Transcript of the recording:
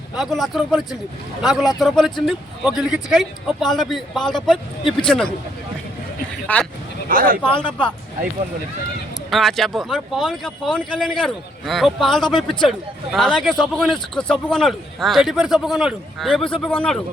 నాకు 1,00,000 రూపాయలు ఇచ్చింది. నాకు 1,00,000 రూపాయలు ఇచ్చింది. ఒక గిలికిచ్చకాయ, ఓ పాల డబ్బా ఇప్పించింది నాకు. ఒక పాల డబ్బా. చెప్పు. మన పవన్ కళ్యాణ్ గారు ఓ పాల డబ్బా ఇప్పించాడు. అలాగే సబ్బు కొన్నాడు, చెడ్డి పేరు సబ్బు కొన్నాడు, బేబీ సబ్బు కొన్నాడు.